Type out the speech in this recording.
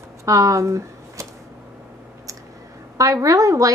I really like